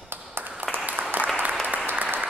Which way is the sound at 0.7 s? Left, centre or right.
Right.